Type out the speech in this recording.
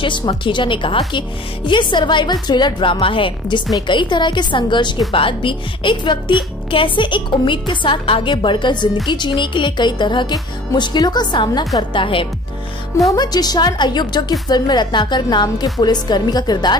मखीजा ने कहा कि ये survival thriller drama है, जिसमें कई तरह के संघर्ष के बाद भी एक व्यक्ति कैसे एक उम्मीद के साथ आगे बढ़कर जिंदगी जीने के लिए कई तरह के मुश्किलों का सामना करता है। मोहम्मद जिशान अय्यूब, जो कि फिल्म में रत्नाकर नाम के पुलिसकर्मी का किरदार